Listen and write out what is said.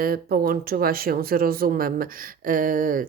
Połączyła się z rozumem.